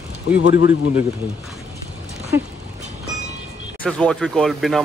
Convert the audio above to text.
ये बड़ी बड़ी बूंदें गिर रही। This is what we call बिना।